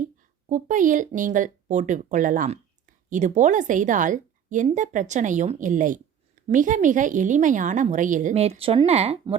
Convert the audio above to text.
குப்பையில் நீங்கள் போட்டு கொள்ளலாம். இதுபோல செய்தால் எந்த பிரச்சனையும் இல்லை. மிக மிக எளிமையான முறையில் மேற்சொன்ன.